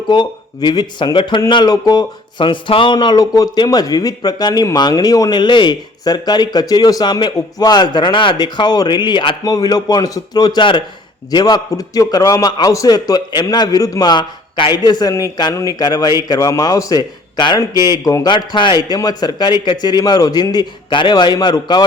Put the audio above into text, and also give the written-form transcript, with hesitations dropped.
લોકો, વિવિધ સંગઠનના લોકો, સંસ્થાઓના લોકો તેમજ વિવિધ પ્રકારની માંગણીઓને લઈ સરકારી કચેરીઓ સામે ઉપવાસ, ધરણા, દેખાવો, રેલી, આત્મવિલોપન, સૂત્રોચ્ચાર જેવા કૃત્યો કરવામાં આવશે તો એમના વિરુદ્ધમાં કાયદેસરની કાનૂની કાર્યવાહી કરવામાં આવશે. કારણ કે ઘોંઘાટ થાય તેમજ સરકારી કચેરીમાં રોજિંદી કાર્યવાહીમાં રૂકાવટ.